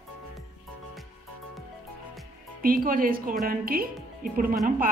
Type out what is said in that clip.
పీకో చేసుకోవడానికి ఇప్పుడు మనం